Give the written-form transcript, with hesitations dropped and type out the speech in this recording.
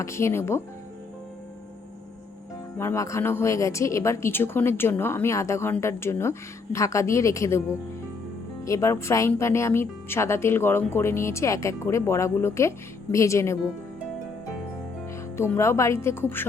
মাখিয়ে নেব। আমার মাখানো হয়ে গেছে। এবার কিছুক্ষণের জন্য আমি আধা ঘন্টার জন্য ঢাকা দিয়ে রেখে দেবো। এবার ফ্রাইং প্যানে আমি সাদা তেল গরম করে নিয়েছি, এক এক করে বড়াগুলোকে ভেজে নেব। তোমরাও বাড়িতে খুব